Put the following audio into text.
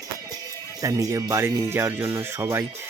তার নিজের বাড়ি নিয়ে যাওয়ার জন্য সবাই।